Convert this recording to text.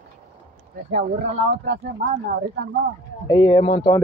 Se aburra la otra semana, ahorita no. Ey, un montón.